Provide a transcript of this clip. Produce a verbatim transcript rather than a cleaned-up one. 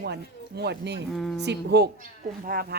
งวดงวดนี่ อืม สิบหกกุมภาพันธ์